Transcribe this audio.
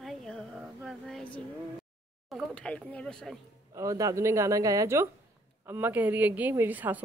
और दादू ने गाना गाया जो अम्मा कह रही है कि मेरी सासू।